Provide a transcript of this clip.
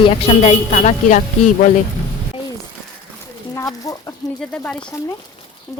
Reaction দেয়, কারা কিরা কি বলে। এই নামবো নিজেদের বাড়ির সামনে।